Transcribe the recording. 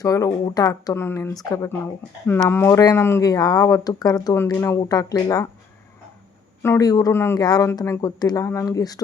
ನಿಜವಾಗ್ಲೂ ಊಟ ಹಾಕ್ತವ್ನ ನೆನೆಸ್ಕೋಬೇಕು ನಾವು. ನಮ್ಮವರೇ ನಮಗೆ ಯಾವತ್ತೂ ಕರೆದು ಒಂದಿನ ಊಟ ಹಾಕಲಿಲ್ಲ. ನೋಡಿ, ಇವರು ನಂಗೆ ಯಾರು ಅಂತಲೇ ಗೊತ್ತಿಲ್ಲ. ನನಗೆ ಎಷ್ಟು.